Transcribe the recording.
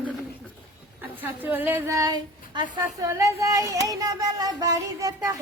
আচ্ছা চলে যাই, আচ্ছা চলে যাই, এই না বেলা বাড়ি যেতে।